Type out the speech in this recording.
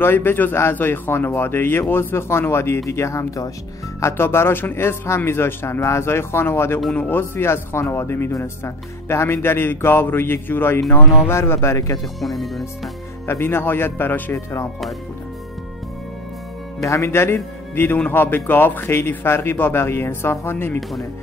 بجز اعضای خانواده یه عضو خانواده دیگه هم داشت. حتی براشون اسم هم می‌ذاشتن و اعضای خانواده اونو عضوی از خانواده می‌دونستن. به همین دلیل گاو رو یک جورایی نانآور و برکت خونه می‌دونستن و بی نهایت براش احترام قائل بودن. به همین دلیل دید اونها به گاو خیلی فرقی با بقیه انسان‌ها نمی‌کنه.